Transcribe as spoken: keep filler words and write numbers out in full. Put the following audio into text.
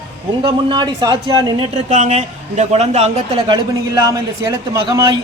உங்க முன்னாடி சாட்சியா நின்னுட்டு இருக்காங்க. இந்த குழந்தை அங்கத்துல கழுபிணி இல்லாம இந்த சேலத்து மகமாயி.